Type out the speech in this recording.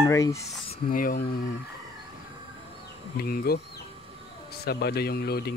Race ngayong linggo. Sabado yung loading.